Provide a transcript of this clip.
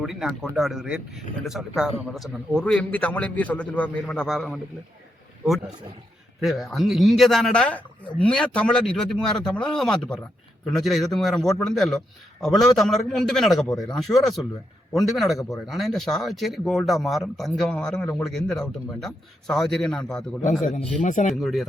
நான் கொண்டாடுகிறேன் என்று சொல்லி பாராளுமன்றம் சொன்னான். ஒரு எம்பி தமிழ் எம்பி சொல்ல சொல்லுவா மேல்மண்டா பாராளுமன்றத்தில். அங்கே இங்கே தானடா உண்மையாக தமிழர் 23,000 தமிழர் மாற்றப்படுறான். கிளிநொச்சியில் 23,000 ஓட் விழுந்தே இல்லை, அவ்வளவு தமிழருக்கும் ஒன்றுமே நடக்க போகிறேன். நான் ஷுவராக சொல்லுவேன், ஒன்றுமே நடக்க போகிறேன். ஆனால் இந்த சாவச்சேரி கோல்டாக மாறும், தங்கமாக மாறும். இல்லை உங்களுக்கு எந்த டவுட்டும் வேண்டாம். சாவச்சேரியை நான் பார்த்துக்கொள்வேன். விமர்சனம் எங்களுடைய.